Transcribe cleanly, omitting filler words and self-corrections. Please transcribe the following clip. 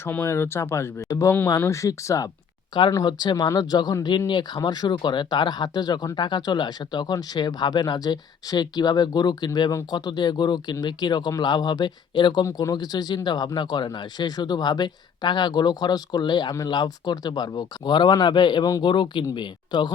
সময়েরও চাপ আসবে এবং মানসিক চাপ। কারণ হচ্ছে মানুষ যখন ঋণ নিয়ে খামার শুরু করে, তার হাতে যখন টাকা চলে আসে তখন সে ভাবে না যে সে কিভাবে গরু কিনবে এবং কত দিয়ে গরু কিনবে, কীরকম লাভ হবে, এরকম কোনো কিছুই চিন্তা ভাবনা করে না। সে শুধু ভাবে টাকাগুলো খরচ করলেই আমি লাভ করতে পারবো, ঘর বানাবে এবং গরু কিনবে। তখন।